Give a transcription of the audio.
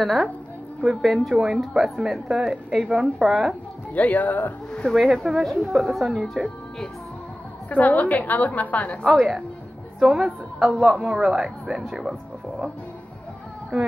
Dinner. We've been joined by Samantha Yvonne Fryer. Yeah. Do we have permission to put this on YouTube? Yes. Because I'm looking my finest. Oh yeah. Storm is a lot more relaxed than she was before. And